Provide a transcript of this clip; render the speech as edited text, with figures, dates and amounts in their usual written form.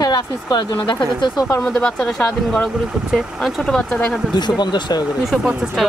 Rough use করার জন্য দেখা যাচ্ছে সোফার মধ্যে বাচ্চারা সারাদিন গড়াগড়ি করছে, অনেক ছোট বাচ্চা দেখা যাচ্ছে। 250 টাকা করে। 250 টাকা।